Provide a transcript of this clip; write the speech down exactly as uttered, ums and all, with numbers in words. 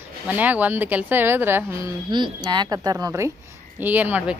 ಮನ್ಯಾಗ ಒಂದು ಕೆಲಸ ಹೇಳಿದ್ರೆ ಹ್ಞೂ ಹ್ಞೂ ಯಾಕತ್ತಾರ ನೋಡ್ರಿ. ಈಗೇನು ಮಾಡ್ಬೇಕು?